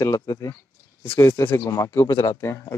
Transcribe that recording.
चलाते थे, इसको इस तरह से घुमा के ऊपर चलाते हैं।